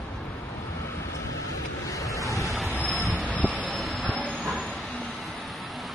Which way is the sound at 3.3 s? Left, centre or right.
Left.